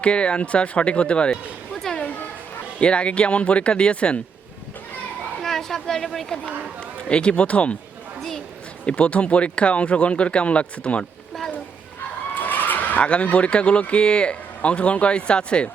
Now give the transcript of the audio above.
Answer সঠিক হতে পারে? 95। এর আগে কি এমন পরীক্ষা দিয়েছেন? না, শাপলার পরীক্ষা দিইনি। এই কি প্রথম? জি। এই প্রথম পরীক্ষা অংশগ্রহণ করে কেমন লাগছে তোমার? ভালো। আগামী পরীক্ষাগুলো কি অংশগ্রহণ করার ইচ্ছা আছে?